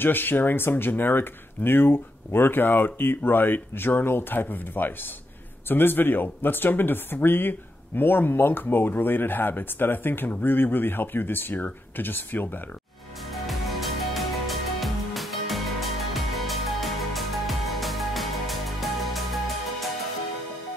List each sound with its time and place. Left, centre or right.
0.0 s speech: left
13.3 s music: centre